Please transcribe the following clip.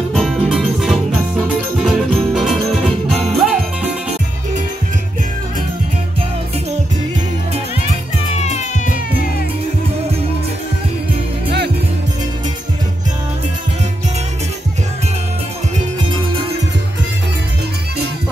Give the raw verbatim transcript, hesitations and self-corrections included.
Kopi song ngasong lebih-lebih.